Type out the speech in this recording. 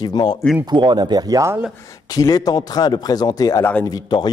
Une couronne impériale qu'il est en train de présenter à la reine Victoria.